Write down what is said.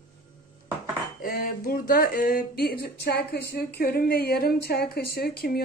Burada bir çay kaşığı körüm ve yarım çay kaşığı kimyon.